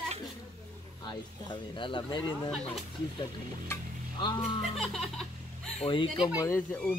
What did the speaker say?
Ahí está, mira, la Mary no es machista como... Ah. Oí como dice, un